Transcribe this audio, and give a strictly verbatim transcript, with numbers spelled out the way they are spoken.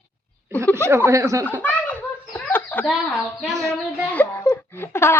দেখাও, ক্যামেরা মধ্যে দেখাও।